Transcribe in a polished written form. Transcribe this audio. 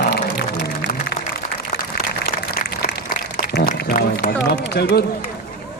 자, 마지막 짧은.